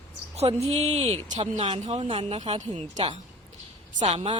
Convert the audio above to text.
คนที่ชำนาญเท่านั้นนะคะถึงจะ สามารถ